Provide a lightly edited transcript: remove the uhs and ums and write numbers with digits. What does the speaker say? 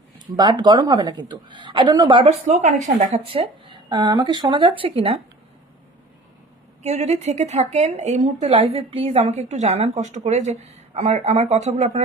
But গরম হবে না কিন্তু। I don't know, বারবার স্লো কানেকশন দেখাচ্ছে। আমাকে শোনা যাচ্ছে কিনা? কেউ যদি থেকে থাকেন এই মুহূর্তে লাইভে, প্লিজ আমাকে একটু জানান কষ্ট করে যে আমার কথাগুলো আপনারা।